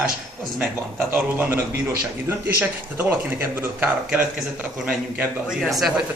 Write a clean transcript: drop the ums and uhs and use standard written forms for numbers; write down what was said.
Az megvan. Tehát arról vannak bírósági döntések, tehát ha valakinek ebből kára keletkezett, akkor menjünk ebbe az irányba.